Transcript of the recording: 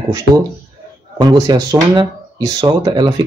Encostou. Quando você aciona e solta, ela fica.